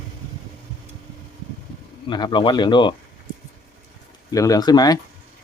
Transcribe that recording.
นะครับ ลองวัดเหลืองดู เหลืองเหลืองขึ้นไหม